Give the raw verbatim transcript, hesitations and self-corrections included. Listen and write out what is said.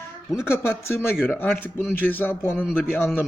Bunu kapattığıma göre artık bunun ceza puanının da bir anlamı